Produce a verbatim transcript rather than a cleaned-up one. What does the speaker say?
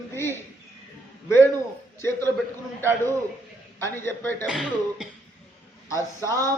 వేణు చేతిలో పెట్టుకుని ఉంటాడు అని చెప్పేటప్పుడు అస్సాం.